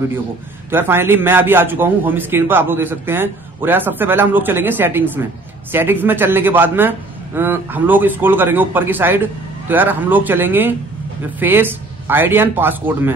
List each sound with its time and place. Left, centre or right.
0.7 s a man's voice: centre